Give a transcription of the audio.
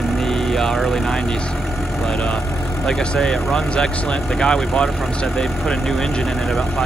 In the early 90s. But like I say, it runs excellent. The guy we bought it from said they put a new engine in it about 5